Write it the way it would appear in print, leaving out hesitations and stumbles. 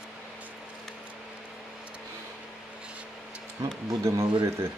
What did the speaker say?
Ну, будемо говорити.